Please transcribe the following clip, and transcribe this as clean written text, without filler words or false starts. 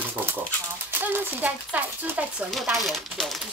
够不够？好，但是其实在折，如果大家有就是。